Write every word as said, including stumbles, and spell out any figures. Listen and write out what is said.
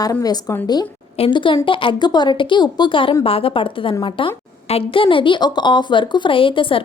కారం వేసుకోండి, ఎందుకంటే ఎగ్ పొరటకి ఉప్పు కారం బాగా పడుతుంది అనమాట. ఎగ్ అనేది ఒక హాఫ్ వరకు ఫ్రై అయితే సరిపోతుంది.